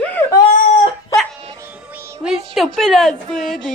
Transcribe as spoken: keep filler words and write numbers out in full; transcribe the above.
We stupid ass.